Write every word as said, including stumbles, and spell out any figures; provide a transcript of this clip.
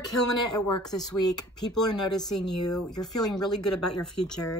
Killing it at work this week. People are noticing you. You're feeling really good about your future.